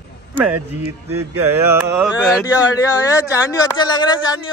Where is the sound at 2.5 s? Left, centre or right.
Centre.